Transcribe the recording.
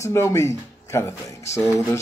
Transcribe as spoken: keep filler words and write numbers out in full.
To know me kind of thing. So there's